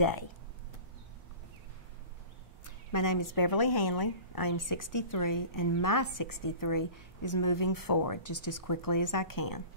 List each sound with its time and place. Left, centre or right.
0.0 s a woman's voice: left
2.6 s a woman's voice: left